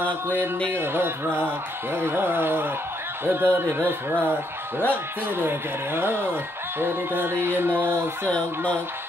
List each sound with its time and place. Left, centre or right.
0.7 s speech: right